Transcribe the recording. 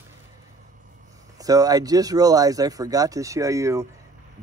So I just realized I forgot to show you.